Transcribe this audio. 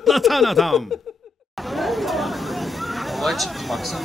Latan adam. Olay çıktı baksana.